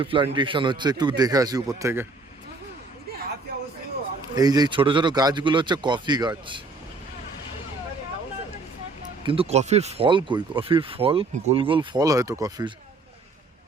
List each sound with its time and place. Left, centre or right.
0.0 s speech: centre
4.4 s speech: centre
9.2 s speech: centre